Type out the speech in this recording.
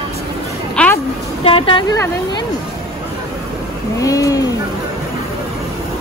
อ่ะจ่ายตังค์ที่หลังนะมิ้น นี่